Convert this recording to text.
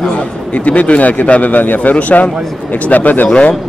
Η τιμή του είναι αρκετά βέβαια ενδιαφέρουσα, 65 ευρώ.